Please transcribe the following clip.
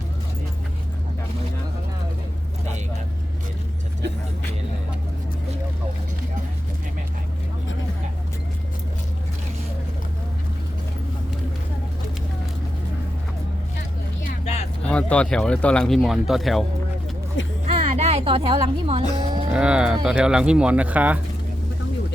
นี่ครับ เห็นชัดๆเจนๆเลย เอาต่อแถวเลยต่อหลังพี่หมอนต่อแถว ได้ต่อแถวหลังพี่หมอนเลย ต่อแถวหลังพี่หมอนนะคะ